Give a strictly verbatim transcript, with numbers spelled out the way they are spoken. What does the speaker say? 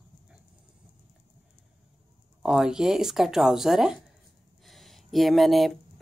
और ये इसका ट्राउज़र है। ये मैंने।